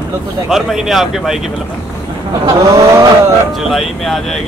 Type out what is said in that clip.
हर महीने आपके भाई की फिल्म है, जुलाई में आ जाएगी।